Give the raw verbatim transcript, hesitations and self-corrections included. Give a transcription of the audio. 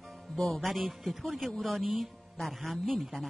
باور سترگ او را نیز برهم نمی‌زند.